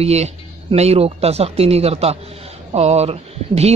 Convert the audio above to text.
ये नहीं रोकता, सख्ती नहीं करता और ढील।